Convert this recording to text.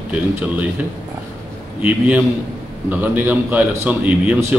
Training चल रही है। ईवीएम नगर निगम का इलेक्शन ईवीएम से।